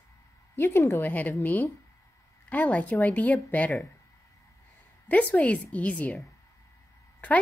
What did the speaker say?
You can go ahead of me. I like your idea better. This way is easier. Try.